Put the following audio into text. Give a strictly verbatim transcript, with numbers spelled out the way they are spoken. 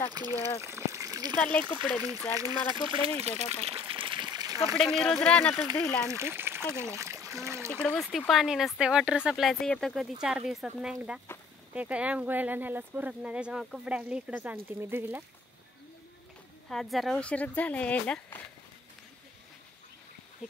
टाकी एक. चाललंय कपडे धुवायचं. अजून मला कपडे धुवायचे आता. कपडे मी रोज रानातच धुईला आणते, काय का नाही. तिकडे वस्ती पाणी नसते, वॉटर सप्लायचं येतं कधी चार दिवसात नाही एकदा. ते काय आंघोळीला न्यायलाच पुरत नाही, त्याच्यामुळे कपडे आपली इकडंच आणते मी धुईला. आज जरा उशीरच झाला यायला. हे.